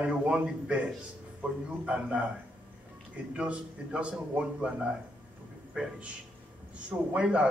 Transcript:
And He wants the best for you and I. It doesn't want you and I to be perished. So when you are